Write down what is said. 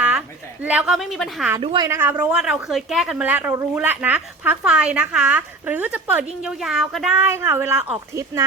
แล้วก็ไม่มีปัญหาด้วยนะคะ เพราะว่าเราเคยแก้กันมาแล้วเรารู้แล้วนะ พักไฟนะคะ หรือจะเปิดยิงยาวๆก็ได้ค่ะ เวลาออกทริปนะ